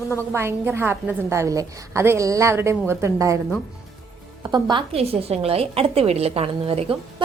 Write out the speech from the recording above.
നമുക്ക് ഭയങ്കര ഹാപ്പിനെസ് ഉണ്ടാവില്ലേ, അത് എല്ലാവരുടെയും മുഖത്തുണ്ടായിരുന്നു. അപ്പം ബാക്കി വിശേഷങ്ങളുമായി അടുത്ത വീഡിയോയിൽ കാണുന്നവരേക്കും.